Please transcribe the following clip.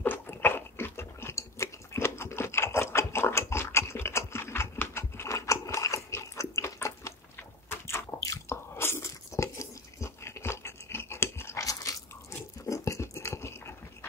(no speech)